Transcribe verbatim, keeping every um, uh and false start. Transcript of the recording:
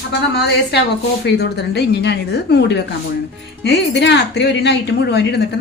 അപ്പോൾ നമ്മൾ അതേ സ്റ്റവ് ഒക്കെ ഓഫ് ചെയ്ത് കൊടുത്തിട്ടുണ്ട്. ഇനി ഞാനിത് മൂടി വെക്കാൻ പോവുകയാണ്. ഇനി ഇത് രാത്രി ഒരു നൈറ്റ് മുഴുവൻ ഇരുന്നിട്ട്.